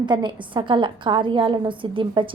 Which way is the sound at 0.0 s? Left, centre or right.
Centre.